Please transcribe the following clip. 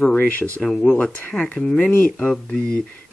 Voracious and will attack many of the